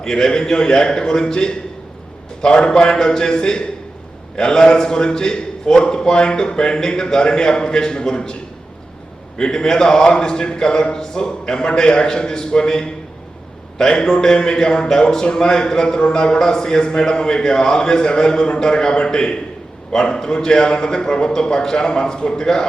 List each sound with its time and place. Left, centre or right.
0.0 s a man's voice: left
9.4 s a man's voice: left